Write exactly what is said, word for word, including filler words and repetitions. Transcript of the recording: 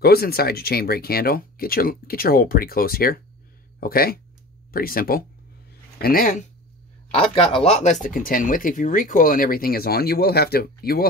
Goes inside your chain brake handle. Get your, get your hole pretty close here. Okay? Pretty simple. And then I've got a lot less to contend with. If your recoil and everything is on, you will have to you will